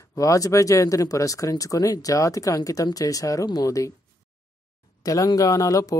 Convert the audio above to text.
వాజ్పేయి జయంతిని పురస్కరించుకుని జాతికి అంకితం చేశారు మోదీ. తెలంగాణలో.